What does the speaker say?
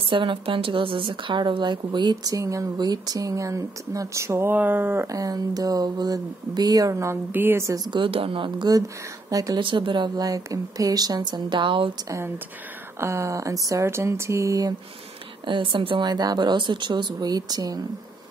Seven of Pentacles is a card of like waiting and waiting and not sure, and will it be or not be, is this good or not good, like a little bit of like impatience and doubt and uncertainty, something like that. But also chose waiting.